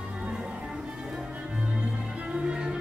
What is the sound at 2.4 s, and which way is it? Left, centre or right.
Music, centre.